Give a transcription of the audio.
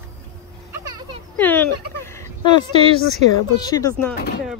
And Anastasia's here, but she does not care.